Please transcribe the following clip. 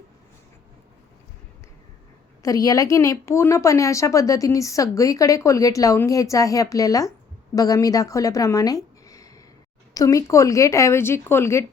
तर याला की नाही पूर्णपणे अशा पद्धतीने सगळीकडे कोलगेट लावून घ्यायचं आहे आपल्याला. बघा, मी दाखवल्याप्रमाणे तुम्ही कोलगेटऐवजी कोलगेट.